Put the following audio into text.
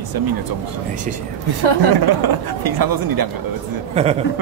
生命的重心。哎，谢谢。平常都是你两个儿子。